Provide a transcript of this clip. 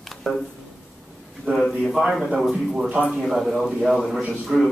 The environment that people were talking about at LBL and Richard's group.